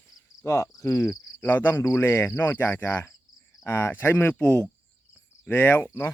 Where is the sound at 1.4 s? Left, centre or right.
Left.